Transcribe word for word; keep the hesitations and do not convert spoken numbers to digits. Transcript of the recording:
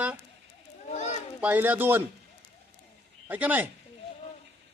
पहिल्या दोन आहे का नाही?